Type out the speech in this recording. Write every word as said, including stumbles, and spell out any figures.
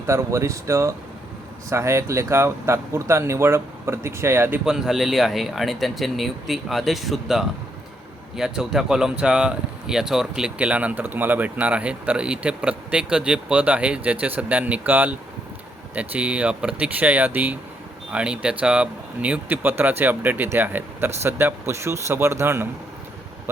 तर वरिष्ठ सहाय्यक लेखा तात्पुरता निवड प्रतीक्षा यादी पण झालेली आहे आणि त्यांचे नियुक्ती आदेशसुद्धा या चौथ्या कॉलमचा याच्यावर क्लिक केल्यानंतर तुम्हाला भेटणार आहे. तर इथे प्रत्येक जे पद आहे ज्याचे सध्या निकाल, त्याची प्रतीक्षा यादी आणि त्याचा नियुक्तीपत्राचे अपडेट इथे आहेत. तर सध्या पशुसंवर्धन.